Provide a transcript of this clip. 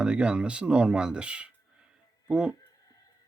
Hale gelmesi normaldir. Bu.